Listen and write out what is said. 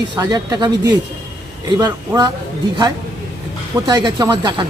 30,000 টাকা আমি দিয়েছি। এইবার ওরা দীঘায় কোথায় গেছে আমার দেখার।